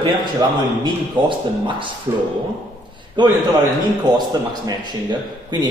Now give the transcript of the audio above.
Prima facevamo il min cost max flow, poi vogliamo trovare il min cost max matching. Quindi